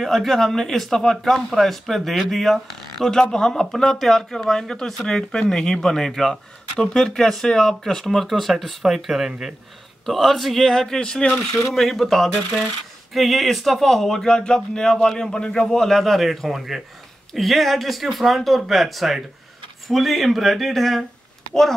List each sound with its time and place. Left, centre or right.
0.0 s speech: centre
11.7 s speech: centre